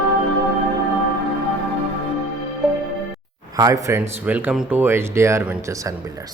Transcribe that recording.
Hi friends, welcome to HDR Ventures and Builders.